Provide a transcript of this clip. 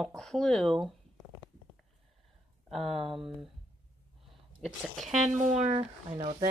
Clue. It's a Kenmore. I know that.